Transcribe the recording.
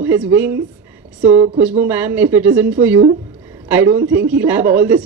His wings. So Khushbu ma'am, if it isn't for you, I don't think he'll have all this.